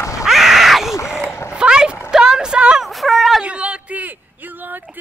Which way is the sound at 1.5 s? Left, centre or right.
Centre.